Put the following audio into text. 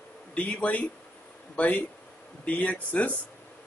Dy by dx is